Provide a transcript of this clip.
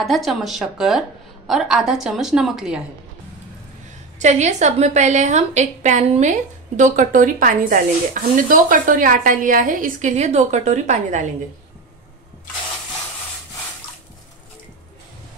आधा चम्मच शक्कर और आधा चम्मच नमक लिया है। चलिए सब में पहले हम एक पैन में 2 कटोरी पानी डालेंगे। हमने 2 कटोरी आटा लिया है, इसके लिए 2 कटोरी पानी डालेंगे।